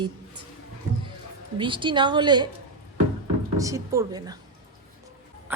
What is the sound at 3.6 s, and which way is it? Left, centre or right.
Speech, centre.